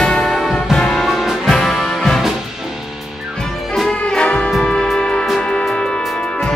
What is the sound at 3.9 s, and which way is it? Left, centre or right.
Music, centre.